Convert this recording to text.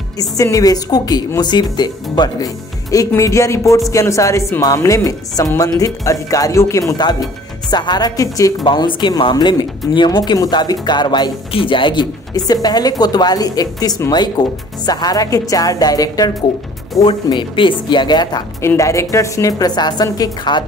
इससे निवेशकों की मुसीबतें बढ़ गई। एक मीडिया रिपोर्ट्स के अनुसार इस मामले में संबंधित अधिकारियों के मुताबिक सहारा के चेक बाउंस के मामले में नियमों के मुताबिक कार्रवाई की जाएगी। इससे पहले कोतवाली 31 मई को सहारा के 4 डायरेक्टर को कोर्ट में पेश किया गया था। इन डायरेक्टर्स ने प्रशासन के खाते